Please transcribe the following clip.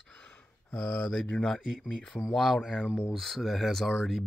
They do not eat meat from wild animals that has already